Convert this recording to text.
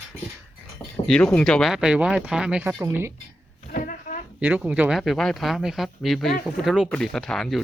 ฮีโร่คุงจะแวะไปไหว้พระไหมครับ ตรงนี้ อะไรนะคะ ฮีโร่คุงจะแวะไปไหว้พระไหมครับ มีพระพุทธรูปประดิษฐานอยู่